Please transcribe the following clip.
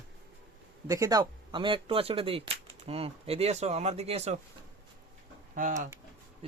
দেখি দাও, আমি একটু আছড়ে দিই। এদিকে এসো, আমার দিকে এসো। হ্যাঁ।